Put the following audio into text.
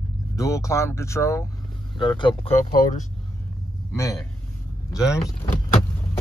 Dual climate control. Got a couple cup holders. Man, James.